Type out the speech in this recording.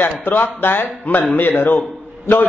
ទាំងទ្រព្យដែលមិនមានរូប។ ដូច